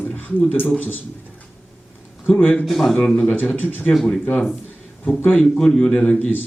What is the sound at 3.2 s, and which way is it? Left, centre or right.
Speech, left.